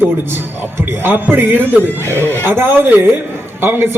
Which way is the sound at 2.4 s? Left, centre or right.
Right.